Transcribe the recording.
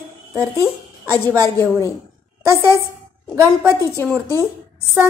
तर ती अजिबात घेऊ नये. तसेच गणपतीची मूर्ती सण.